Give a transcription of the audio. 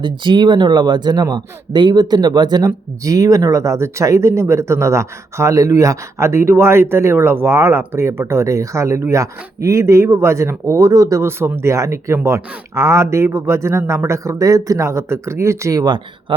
അത് ജീവനുള്ള വചനമാണ്. ദൈവത്തിന്റെ വചനം ജീവനുള്ളതാണ്, അത് ചൈതന്യം വരുത്തുന്നതാണ്. ഹാലലുയ. അത് ഇരുവായ്ത്തലയുള്ള വാള പ്രിയപ്പെട്ടവരെ. ഹാലലുയ. ഈ ദൈവവചനം ഓരോ ദിവസവും ധ്യാനിക്കുമ്പോൾ ആ ദൈവവചനം നമ്മുടെ ഹൃദയത്തിനകത്ത് ക്രിയ ചെയ്യുവാൻ.